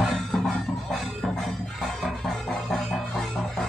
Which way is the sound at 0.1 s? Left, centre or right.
Centre.